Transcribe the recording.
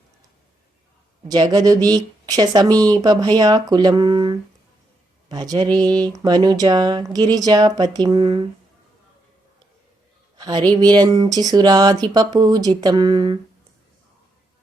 జగదుదీక్ష సమీప భయాకులం భజరే మనుజ గిరిజాపతిం. హరివిరంచి సురాధిప పూజితం.